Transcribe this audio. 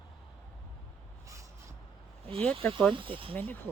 Jättekonstigt människor.